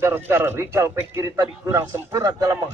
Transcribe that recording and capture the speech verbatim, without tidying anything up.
Saudara-saudara Rizal bek kiri tadi kurang sempurna dalam.